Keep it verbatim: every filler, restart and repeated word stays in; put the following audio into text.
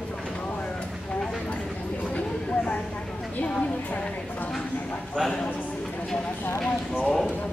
No.